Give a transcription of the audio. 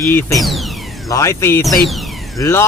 120 140